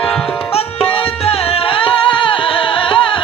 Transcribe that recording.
بتی دے۔